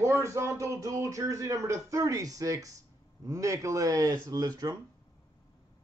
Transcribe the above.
Horizontal dual jersey number to 36, Nicholas Lidstrom.